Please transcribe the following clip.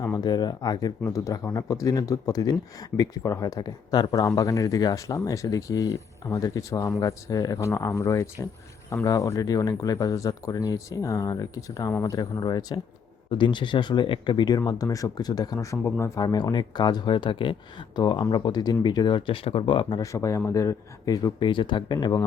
আমাদের আগের কোনো দুধ রাখা হয় না, প্রতিদিনের দুধ প্রতিদিন বিক্রি করা হয়ে থাকে। তারপর আম বাগানের দিকে আসলাম, এসে দেখি আমাদের কিছু আম গাছে এখনও আম রয়েছে। আমরা অলরেডি অনেকগুলোই বাজারজাত করে নিয়েছি, আর কিছুটা আম আমাদের এখনও রয়েছে। তো দিন শেষে আসলে একটা ভিডিওর মাধ্যমে সব কিছু দেখানো সম্ভব নয়, ফার্মে অনেক কাজ হয়ে থাকে। তো আমরা প্রতিদিন ভিডিও দেওয়ার চেষ্টা করব। আপনারা সবাই আমাদের ফেসবুক পেজে থাকবেন এবং।